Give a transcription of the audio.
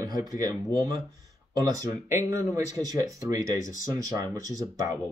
And hopefully getting warmer, unless you're in England, in which case you get 3 days of sunshine, which is about what